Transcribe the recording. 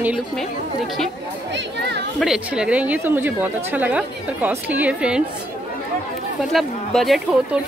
Look में देखिए बड़े अच्छे लग रहे हैं। ये तो मुझे बहुत अच्छा लगा, पर कॉस्टली है फ्रेंड्स, मतलब बजट हो तो।